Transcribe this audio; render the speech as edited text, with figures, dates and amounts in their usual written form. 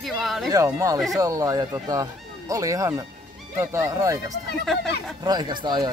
Kiva oli. Joo, maalissa ollaan ja oli ihan raikasta. Raikasta ajoa.